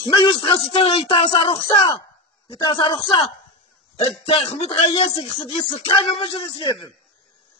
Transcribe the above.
Ma yus-d ɣas itas rruxṣa. Itas rruxṣa. Netta xmi d ɣa yas, ixs ad yas lqanun bac ad as-yadef.